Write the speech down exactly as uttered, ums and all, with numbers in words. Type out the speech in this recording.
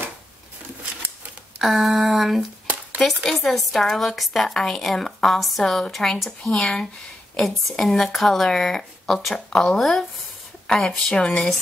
Um, this is a Starlooks that I am also trying to pan. It's in the color Ultra Olive. I have shown this.